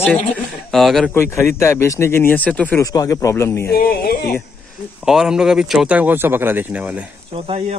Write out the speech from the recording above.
से अगर कोई खरीदता है बेचने की नीयत से तो फिर उसको आगे प्रॉब्लम नहीं है, ठीक है। और हम लोग अभी चौथा कौन सा बकरा देखने वाले हैं? चौथा ये।